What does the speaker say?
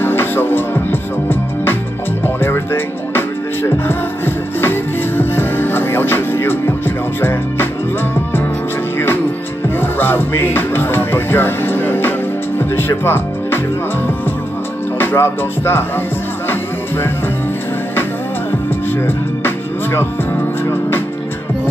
So on everything, shit. I mean, I'm choosing you, you know what I'm saying? I'm choosing you. You to ride with me this motherfucking journey. Let this shit pop. Don't drop, don't stop. You know what I'm saying? Shit. Let's go. Let's go.